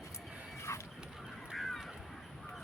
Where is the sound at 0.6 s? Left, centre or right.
Left.